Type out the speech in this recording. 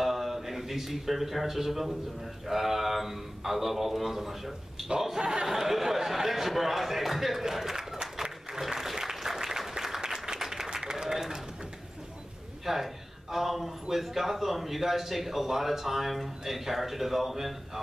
Any DC favorite characters or villains? Or? I love all the ones on my show. Awesome. Good question. Thanks, bro. Hi. With Gotham, you guys take a lot of time in character development.